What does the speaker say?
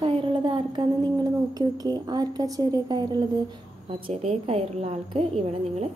കയറുള്ളത് ആർക്കാന്ന് നിങ്ങൾ നോക്കി നോക്കി. ആർക്കാ ചെറിയ കയറുള്ളത്? ആ ചെറിയ കയറുള്ള ആൾക്ക് ഇവിടെ നിങ്ങൾ